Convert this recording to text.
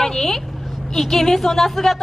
にイケメソな姿。